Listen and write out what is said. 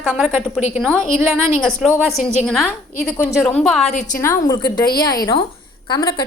கமரக்கட்டு பிடிக்கணும். இல்லைன்னா நீங்கள் ஸ்லோவாக செஞ்சிங்கன்னா இது கொஞ்சம் ரொம்ப ஆறிடுச்சுன்னா உங்களுக்கு ட்ரை ஆகிடும். கமரக்கட்டு.